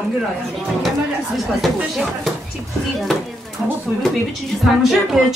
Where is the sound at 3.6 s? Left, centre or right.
Centre.